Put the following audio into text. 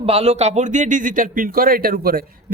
ভালো কাপড় দিয়ে ডিজিটাল প্রিন্ট করা এটার উপরে।